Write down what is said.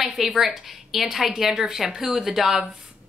My favorite anti-dandruff shampoo, the Dove.